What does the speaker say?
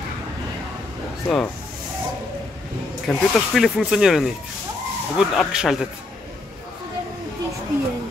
So. Computerspiele funktionieren nicht. Sie wurden abgeschaltet. Die spielen.